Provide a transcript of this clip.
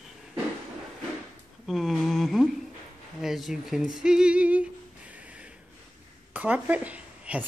As you can see, carpet has